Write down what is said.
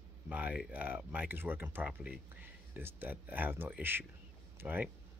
my mic is working properly, that I have no issue, right?